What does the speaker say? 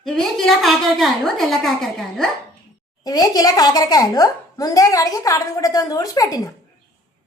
ఇవి కిలో కాకరకాయలు, తెల్ల కాకరకాయలు. ఇవి కిలో కాకరకాయలు ముందే కడిగి కాటన్ గుడ్డతో తుడిచి పెట్టిన.